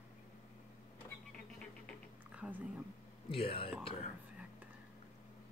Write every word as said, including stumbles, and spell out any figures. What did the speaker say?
Causing a Yeah, it, uh, bar effect.